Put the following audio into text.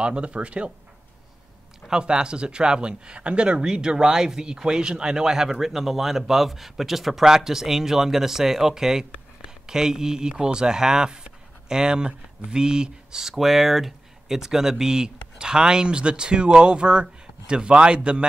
Bottom of the first hill. How fast is it traveling? I'm going to rederive the equation. I know I have it written on the line above, but just for practice, Angel, I'm going to say, okay, KE equals a half mv squared. It's going to be times the 2 over, divide the